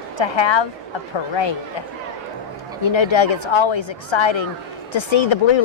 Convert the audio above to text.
to have a parade. You know, Doug, it's always exciting to see the blue